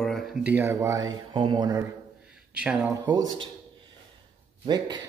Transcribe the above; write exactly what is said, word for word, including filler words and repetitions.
D I Y homeowner channel host, Vic.